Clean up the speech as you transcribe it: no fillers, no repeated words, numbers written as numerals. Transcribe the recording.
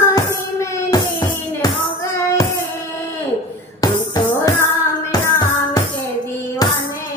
उसी में लीन हो गए। हम तो राम नाम के दीवाने।